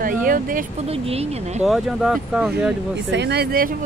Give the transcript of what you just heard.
Aí eu deixo pro Dudinho, né? Pode andar com o carro velho de vocês. Isso aí nós deixamos.